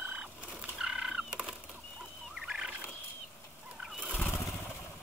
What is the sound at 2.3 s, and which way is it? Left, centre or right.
Fowl, centre.